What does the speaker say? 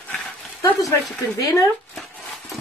Dat is wat je kunt winnen.